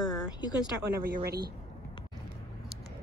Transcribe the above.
You can start whenever you're ready.